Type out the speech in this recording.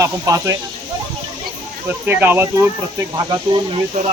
आपण पाहतोय प्रत्येक गावातून, प्रत्येक भागातून नव्हे तर.